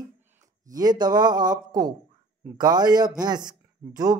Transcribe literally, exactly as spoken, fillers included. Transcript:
ये दवा आपको गाय या भैंस जो।